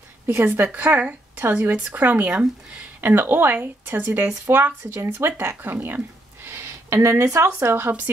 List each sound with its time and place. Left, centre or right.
0.3 s a woman's voice: right
7.6 s speech: right